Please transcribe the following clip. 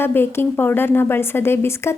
Baking ಪೌಡರ್ನ ಬಳಸದೆ biscuit.